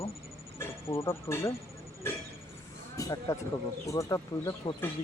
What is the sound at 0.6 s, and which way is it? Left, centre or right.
Speech, centre.